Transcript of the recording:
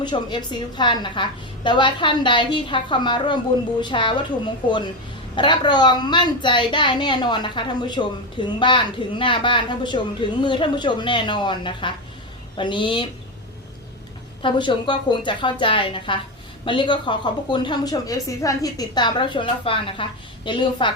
ผู้ชม FC ทุกท่านนะคะ แต่ว่าท่านใดที่ทักเข้ามาร่วมบุญบูชาวัตถุมงคล รับรองมั่นใจได้แน่นอนนะคะท่านผู้ชมถึงบ้านถึงหน้าบ้านท่านผู้ชมถึงมือท่านผู้ชมแน่นอนนะคะ วันนี้ ท่านผู้ชมก็คงจะเข้าใจนะคะมันลิก็ขอขอบพระคุณท่านผู้ชม FC ท่านที่ติดตามรับชมรับฟังนะคะ อย่าลืมฝาก